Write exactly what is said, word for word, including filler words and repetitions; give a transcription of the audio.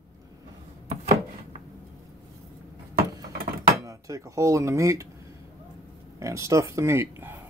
And uh, take a hole in the meat and stuff the meat.